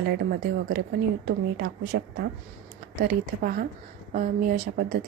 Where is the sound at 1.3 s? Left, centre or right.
Right.